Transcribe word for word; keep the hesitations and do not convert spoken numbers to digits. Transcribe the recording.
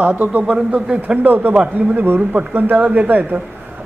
पाहतो तोपर्यंत ते थंड होतं, बाटलीमध्ये भरून पटकन त्याला देता येतं.